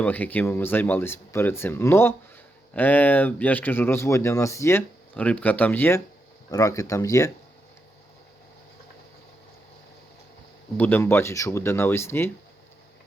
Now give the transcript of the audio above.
Якими ми займалися перед цим. Но, я ж кажу, розводня в нас є, рибка там є, раки там є. Будемо бачити, що буде навесні.